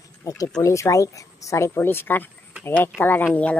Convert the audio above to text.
একটি police bike, sorry police car, red colour and yellow.